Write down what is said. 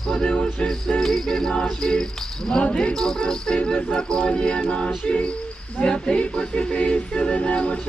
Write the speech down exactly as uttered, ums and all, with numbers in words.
Господи, очисти гріхи наші, Владико, прости беззаконія наші, святий посіти і зціли немочі.